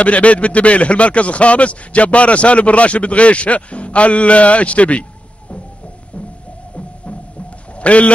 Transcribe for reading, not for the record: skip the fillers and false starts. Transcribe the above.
بن عبيد بن دبيله. المركز الخامس جبارة سالم بن راشد بن دغيش الاجتبي.